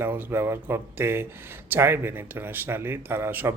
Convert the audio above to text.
Lounge ব্যবহার করতে চাইবেন ইন্টারন্যাশনালি, তারা সব।